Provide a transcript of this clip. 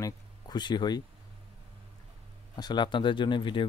অনেক খুশি হই। আসলে আপনাদের জন্য ভিডিও।